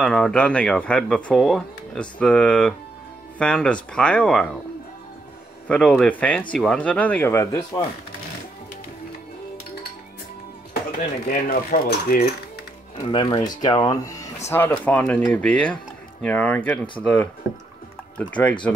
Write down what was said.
And I don't think I've had before, is the Founders Pale Ale. I've had all their fancy ones. I don't think I've had this one. But then again, I probably did. The memory's going. It's hard to find a new beer. You know, I'm getting to the dregs of